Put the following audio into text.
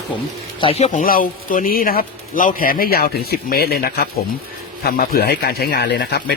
ผมสายเชือกของเราตัวนี้นะครับ เราแถมให้ยาวถึง 10 เมตรเลยนะครับ ผมทำมาเผื่อให้การใช้งานเลยนะครับไม่